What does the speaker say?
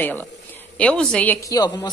Eu usei aqui, ó, vou mostrar.